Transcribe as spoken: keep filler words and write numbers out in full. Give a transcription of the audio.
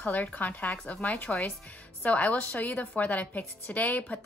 Colored contacts of my choice. So I will show you the four that I picked today, put